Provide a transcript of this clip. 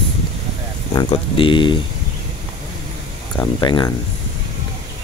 Nyangkut di Kampengan.